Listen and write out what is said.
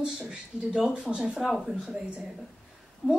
Monsters die de dood van zijn vrouw op hun geweten hebben.